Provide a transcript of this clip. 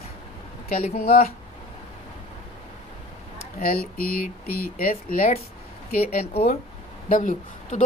क्या लिखूंगा, LETS let's KNOW। तो।